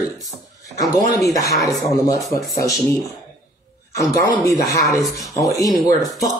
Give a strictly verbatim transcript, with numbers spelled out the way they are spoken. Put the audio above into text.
I'm going to be the hottest on the motherfucking social media. I'm going to be the hottest on anywhere the fuck.